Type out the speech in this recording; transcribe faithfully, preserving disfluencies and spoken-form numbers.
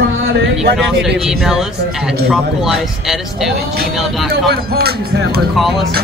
And you can also email us at tropical ice edisto at gmail dot com or call us at